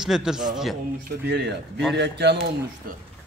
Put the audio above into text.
Litr sutga. 13 ta beryapti. Berayotgani 13 ta.